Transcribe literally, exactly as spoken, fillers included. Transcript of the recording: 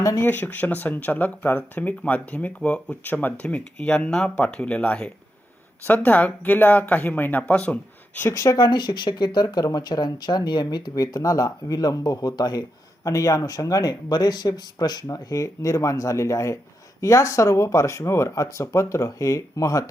माननीय शिक्षण संचालक, प्राथमिक, माध्यमिक व उच्च माध्यमिक यांना पाठवलेला आहे. सध्या गेल्या काही महिन्यापासून शिक्षक आणि शिक्षकेतर कर्मचाऱ्यांच्या नियमित वेतनाला विलंब होत आहे आणि या अनुषंगाने बरेचसे प्रश्न हे निर्माण झालेले आहे. या सर्व पार्श्वभूमीवर आजचं पत्र हे महत्त्व.